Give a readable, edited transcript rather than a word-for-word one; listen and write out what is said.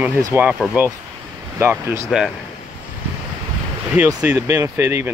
And his wife are both doctors, that he'll see the benefit even.